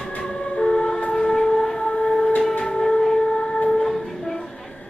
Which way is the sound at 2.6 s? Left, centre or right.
Centre.